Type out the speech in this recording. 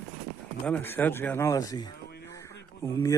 Danas se Hadžija nalazi u